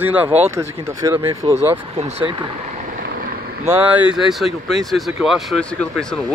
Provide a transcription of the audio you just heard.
Da volta de quinta-feira, meio filosófico, como sempre. Mas é isso aí que eu penso, é isso que eu acho, é isso que eu tô pensando.